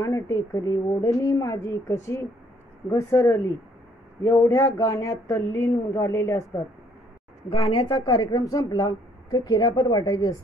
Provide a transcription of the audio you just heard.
मान टेकली, ओढणी माझी कशी घसरली, एवढ्या गाण्यात तल्लीन झालेले असतात. गाण्याचा कार्यक्रम संपला की खिरापत वाटायची असते.